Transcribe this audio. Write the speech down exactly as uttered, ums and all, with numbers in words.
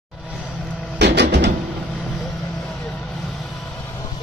(no speech)